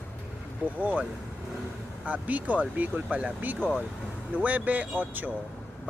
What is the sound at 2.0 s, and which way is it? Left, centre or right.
Speech, right.